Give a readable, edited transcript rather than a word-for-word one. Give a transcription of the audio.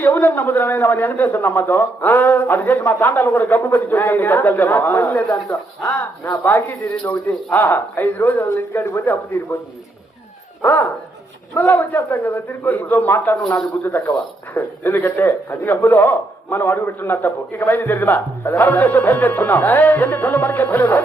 ఎవరని నమ్ముతున్నానైనా వాడిని వెంకటేశ్వర నమ్మద్దు. అది చేసి మా తాండాలు కూడా గబ్బు పెట్టి చూసాను. నా పని లేదు దాంతో. నా బాకీ తీరింది ఒకటి. 5 రోజులు వాళ్ళ ఇంటికాడికి పోతే అప్పు తీరిపోతుంది. మళ్ళా వచ్చేస్తాం కదా తిరిగి. నీతో మాట్లాడడం నాకు బుద్ధి తక్కువ. ఎందుకంటే అది డబ్బులో మనం అడుగు పెట్టున్న తప్పు. ఇక బయలుదేరిదా బయలుదేరుతున్నాం. ఎన్ని పనులు మనకే తెలియదు.